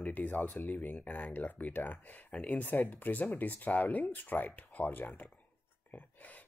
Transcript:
It is also leaving an angle of beta, and inside the prism it is traveling straight horizontal. Okay.